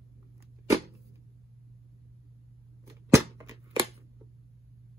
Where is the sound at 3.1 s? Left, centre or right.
Centre.